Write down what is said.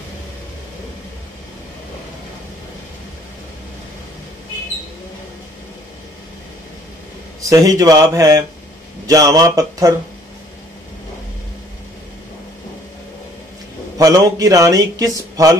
सही जवाब है जावा पत्थर। फलों की रानी किस फल